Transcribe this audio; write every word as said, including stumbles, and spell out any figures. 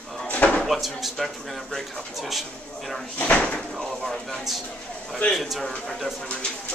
Um, what to expect. We're going to have great competition in our heat, in all of our events. Uh, kids are, are definitely ready.